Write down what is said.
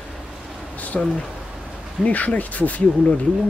Ist dann nicht schlecht für 400 Lumen.